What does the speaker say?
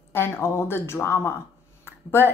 and all the drama. But